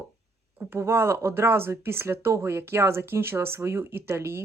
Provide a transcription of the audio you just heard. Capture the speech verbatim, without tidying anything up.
Купувала одразу після того, як я закінчила свою італійку.